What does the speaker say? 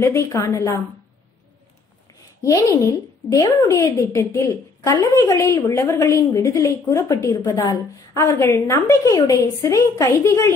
உள்ளதை காணலாம். ஏனெனில் தேவனுடைய திட்டத்தில் கல்லறைகளில் உள்ளவர்களின் விடுதலை கூறப்பட்டிருப்பதால் அவர்கள் நம்பிக்கையுடைய சிறை கைதிகள்.